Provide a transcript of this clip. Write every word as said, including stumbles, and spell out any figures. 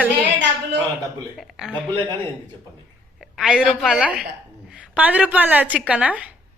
డబ్బులు. ఆ, డబ్బులే డబ్బులే కానీ ఏంది చెప్పండి. ఐదు రూపాయల, పది రూపాయల చిక్కనా?